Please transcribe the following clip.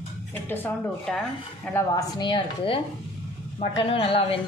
8 sound விட்டேன். நல்லா வாசனையாக இருக்குது. மட்டனும் நல்லா வெந்து.